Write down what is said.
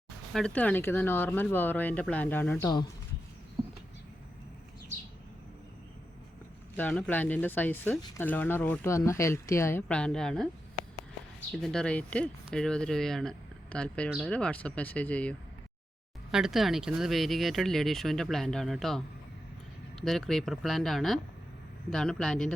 അടുത്ത് കാണിക്കുന്നത് നോർമൽ ബോർവൈന്റെ പ്ലാന്റാണ് കേട്ടോ. ഇതാണ് പ്ലാന്റിന്റെ സൈസ്. നല്ലോണം റൂട്ട് വന്ന ഹെൽത്തിയായ പ്ലാന്റാണ്. ഇതിന്റെ റേറ്റ് 70 രൂപയാണ്. താല്പര്യമുള്ളവർ വാട്സപ്പ് മെസ്സേജ് ചെയ്യൂ. അടുത്ത് കാണിക്കുന്നത് വേരിഗേറ്റഡ് ലേഡി ഷൂവിന്റെ പ്ലാന്റാണ് കേട്ടോ. ഇതൊരു ക്രീപ്പർ പ്ലാന്റാണ്. ഇതാണ് പ്ലാന്റിന്റെ.